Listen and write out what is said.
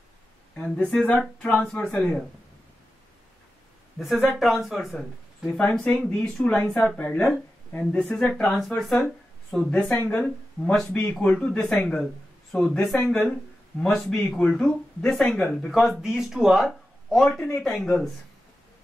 And this is a transversal here. This is a transversal. So if I am saying these two lines are parallel and this is a transversal, so this angle must be equal to this angle. So this angle must be equal to this angle because these two are alternate angles.